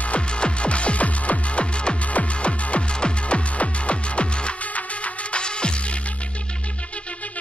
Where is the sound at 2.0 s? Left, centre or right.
Left.